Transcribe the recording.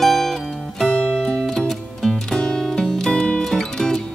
(no speech)